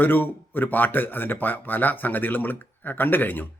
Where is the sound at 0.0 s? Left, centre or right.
Left.